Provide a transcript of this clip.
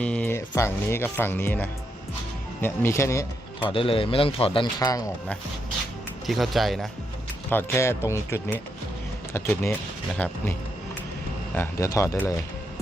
มีฝั่งนี้กับฝั่งนี้นะ เนี่ยมีแค่นี้ถอดได้เลย ไม่ต้องถอดด้านข้างออกนะ ที่เข้าใจนะ ถอดแค่ตรงจุดนี้ กับจุดนี้นะครับ นี่ เดี๋ยวถอดได้เลย